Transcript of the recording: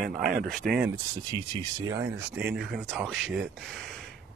I understand it's the TTC. I understand you're going to talk shit.